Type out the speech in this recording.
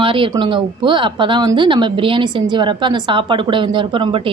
மாதிரி இருக்கணுங்க உப்பு. அப்போ தான் வந்து நம்ம பிரியாணி செஞ்சு வரப்போ அந்த சாப்பாடு கூட வெந்து வரப்போ ரொம்ப.